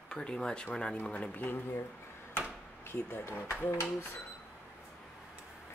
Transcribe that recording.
Pretty much we're not even going to be in here. Keep that door closed.